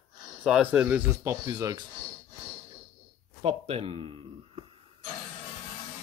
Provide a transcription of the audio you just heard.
So I said, let's just pop these oaks. Pop them.